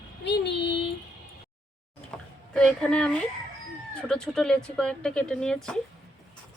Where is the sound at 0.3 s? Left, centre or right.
Left.